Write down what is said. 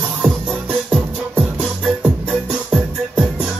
(no speech)